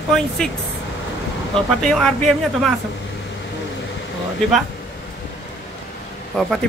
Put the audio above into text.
0.6. O, pati yung RPM niya tumaas. O, di ba? O, pati